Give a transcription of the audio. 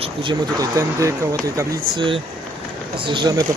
Pójdziemy tutaj tędy, koło tej tablicy. Zjeżdżamy po